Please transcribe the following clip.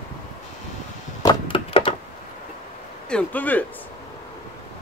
Into this.